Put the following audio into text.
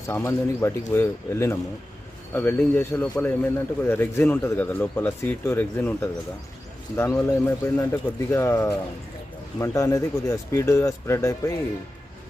సామాన్ దేనికి బయటికి పోయి వెళ్ళినాము. ఆ వెల్డింగ్ చేసే లోపల ఏమైందంటే కొద్దిగా రెగ్జిన్ ఉంటుంది కదా, లోపల సీటు రెగ్జిన్ ఉంటుంది కదా, దానివల్ల ఏమైపోయిందంటే కొద్దిగా మంట అనేది కొద్దిగా స్పీడ్గా స్ప్రెడ్ అయిపోయి.